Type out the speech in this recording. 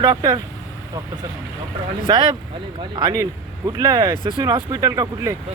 Doctor साहेब अनिल, कुठलं आहे? Sassoon hospital का कुठले?